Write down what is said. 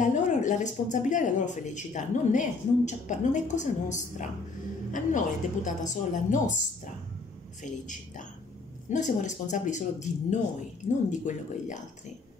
La responsabilità della loro felicità non è cosa nostra. A noi è deputata solo la nostra felicità. Noi siamo responsabili solo di noi, non di quello che gli altri.